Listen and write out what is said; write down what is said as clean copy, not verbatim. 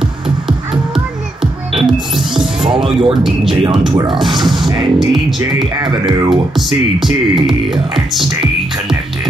Follow your DJ on Twitter at DJ Avenue CT and stay connected.